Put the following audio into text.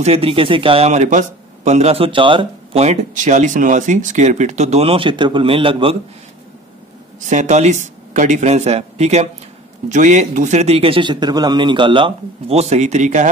दूसरे तरीके से क्या आया हमारे पास 1504.4689 स्क्वायर फीट। तो दोनों क्षेत्रफल में लगभग 47 का डिफरेंस है। ठीक है, जो ये दूसरे तरीके से क्षेत्रफल हमने निकाला वो सही तरीका है।